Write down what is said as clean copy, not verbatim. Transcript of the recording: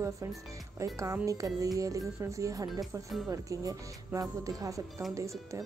Friends और ये काम नहीं कर रही है, लेकिन फ्रेंड्स ये 100% वर्किंग है। मैं आपको दिखा सकता हूँ, देख सकते हैं।